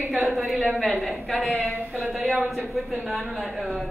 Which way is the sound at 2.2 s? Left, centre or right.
Centre.